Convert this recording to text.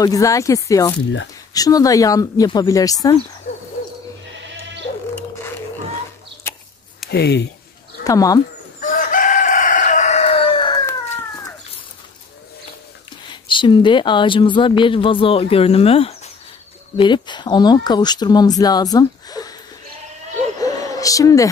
Güzel kesiyor. Bismillah. Şunu da yan yapabilirsin. Hey. Tamam. Şimdi ağacımıza bir vazo görünümü verip onu kavuşturmamız lazım. Şimdi.